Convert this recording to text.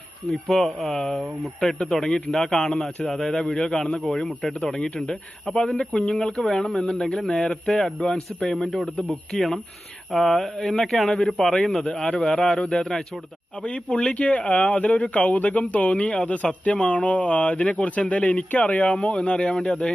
ഇപ്പോൾ മുട്ടയിട്ട് തുടങ്ങിയിട്ടുണ്ട്. ആ കാണുന്ന, അതായത് ആ വീഡിയോ കാണുന്ന കോഴി മുട്ടയിട്ട് തുടങ്ങിയിട്ടുണ്ട്. അപ്പോൾ അതിന്റെ കുഞ്ഞുങ്ങൾക്ക് വേണം എന്നുണ്ടെങ്കിൽ നേരത്തെ അഡ്വാൻസ് പേയ്മെൻറ്റ് കൊടുത്ത് ബുക്ക് ചെയ്യണം എന്നൊക്കെയാണ് ഇവർ പറയുന്നത്. വേറെ ആരോ ഇദ്ദേഹത്തിന് അയച്ചു കൊടുത്ത. അപ്പോൾ ഈ പുള്ളിക്ക് അതിലൊരു കൗതുകം തോന്നി, അത് സത്യമാണോ, ഇതിനെക്കുറിച്ച് എന്തെങ്കിലും എനിക്കറിയാമോ എന്നറിയാൻ വേണ്ടി അദ്ദേഹം.